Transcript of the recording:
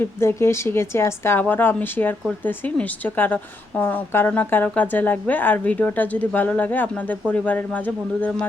দেখে শিখেছি, আজকে আবারও আমি শেয়ার করতেছি, নিশ্চয় কারো কারো না কারো কাজে লাগবে। আর ভিডিওটা যদি ভালো লাগে আপনাদের পরিবারের মাঝে, বন্ধুদের মাঝে।